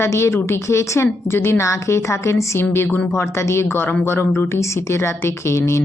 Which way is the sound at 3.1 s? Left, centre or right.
Left.